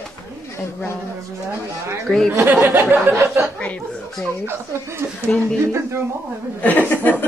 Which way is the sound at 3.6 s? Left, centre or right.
Left.